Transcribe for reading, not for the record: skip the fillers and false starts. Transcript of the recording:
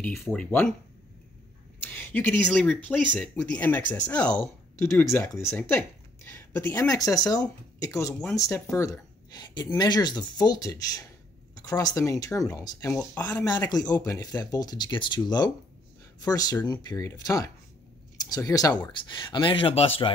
BD41. You could easily replace it with the MXSL to do exactly the same thing. But the MXSL, it goes one step further. It measures the voltage across the main terminals and will automatically open if that voltage gets too low for a certain period of time. So here's how it works. Imagine a bus driver.